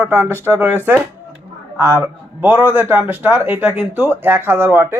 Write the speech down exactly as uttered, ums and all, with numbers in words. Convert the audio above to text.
Transistor রয়েছে, আর বড় যে ট্রানজিস্টার এটা কিন্তু এক হাজার ওয়াটে।